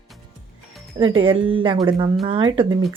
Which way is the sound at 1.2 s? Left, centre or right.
Right.